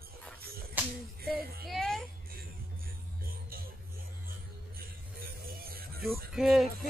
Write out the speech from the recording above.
¿Usted qué? ¿Yo qué?